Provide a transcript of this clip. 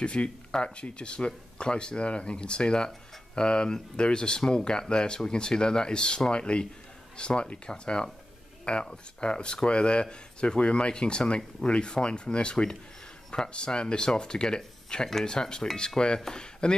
If you actually just look closely there, I don't think you can see that. There is a small gap there, so we can see that that is slightly cut out of square there. So if we were making something really fine from this, we'd perhaps sand this off to get it checked that it's absolutely square. And the